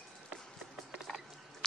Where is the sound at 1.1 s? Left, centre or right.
Centre.